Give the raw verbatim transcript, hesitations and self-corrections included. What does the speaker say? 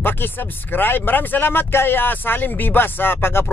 Paki-subscribe. Maraming salamat kay uh, Salim Bibas sa uh, pag-approve.